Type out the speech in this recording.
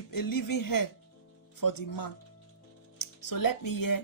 A living hell for the man. So let me hear.